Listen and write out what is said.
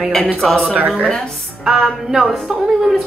And it's also luminous? No, this is the only luminous.